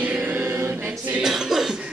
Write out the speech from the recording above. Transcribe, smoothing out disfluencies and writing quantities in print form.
Unity.